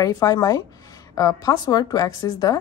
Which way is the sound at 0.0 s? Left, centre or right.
Centre.